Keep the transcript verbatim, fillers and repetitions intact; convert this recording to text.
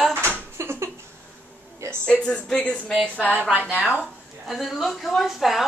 Yes. It's as big as Mayfair right now. And then look who I found.